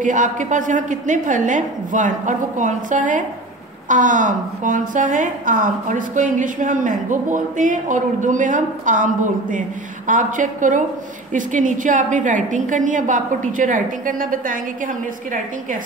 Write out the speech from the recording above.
कि आपके पास यहाँ कितने फल हैं? 1। और वो कौन सा है? आम। कौन सा है? आम। और इसको इंग्लिश में हम मैंगो बोलते हैं और उर्दू में हम आम बोलते हैं। आप चेक करो, इसके नीचे आपने राइटिंग करनी है। अब आपको टीचर राइटिंग करना बताएंगे कि हमने इसकी राइटिंग कैसे।